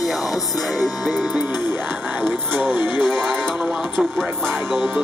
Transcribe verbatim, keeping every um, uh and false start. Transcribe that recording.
Your slave, baby, and I wait for you. I don't want to break my golden.